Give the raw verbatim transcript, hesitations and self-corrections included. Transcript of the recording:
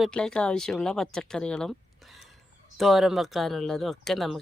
വീട്ടിലേക്ക് ആവശ്യമുള്ള പച്ചക്കറികളും തോരൻ വെക്കാനുള്ളതും ഒക്കെ നമുക്ക്.